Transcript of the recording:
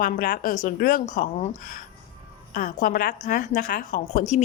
ความรักส่วนเรื่องของ ความรักนะคะของคนที่มี